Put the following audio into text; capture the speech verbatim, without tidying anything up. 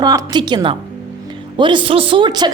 പ്രാർത്ഥിക്കുന്ന ഒരു ശുശ്രൂഷ.